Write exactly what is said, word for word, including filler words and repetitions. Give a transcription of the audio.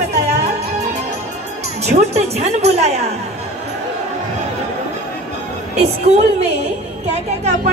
बताया, झूठ झन बुलाया। स्कूल में क्या क्या का।